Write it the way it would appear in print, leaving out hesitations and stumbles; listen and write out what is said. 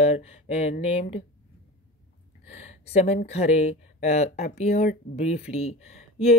Named Semenkhkare appeared briefly. ये।